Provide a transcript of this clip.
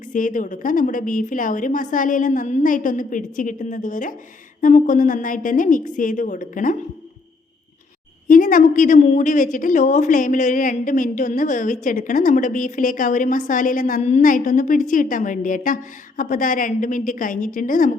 ചെയ്ത് കൊടുക്കുക. നമ്മുടെ ബീഫിൽ ആ ഒരു മസാലയെല്ലാം നന്നായിട്ടൊന്ന് പിടിച്ച് കിട്ടുന്നത് വരെ നമുക്കൊന്ന് നന്നായിട്ട് തന്നെ മിക്സ് ചെയ്ത് കൊടുക്കണം. ഇനി നമുക്കിത് മൂടി വെച്ചിട്ട് ലോ ഫ്ലെയിമിൽ ഒരു 2 മിനിറ്റ് ഒന്ന് വേവിച്ചെടുക്കണം. നമ്മുടെ ബീഫിലേക്ക് ആ ഒരു മസാലയെല്ലാം നന്നായിട്ടൊന്ന് പിടിച്ച് കിട്ടാൻ വേണ്ടി കേട്ടോ. അപ്പോൾ അതാ 2 മിനിറ്റ് കഴിഞ്ഞിട്ടുണ്ട്. നമുക്ക്.